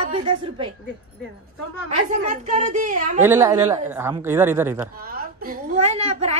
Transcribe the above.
आप भी 10 रुपए। ऐसा मत करो दी। ಇಲ್ಲ ಇಲ್ಲ ಇಲ್ಲ ಇಲ್ಲ, हम इधर इधर इधर. वो है ना पर।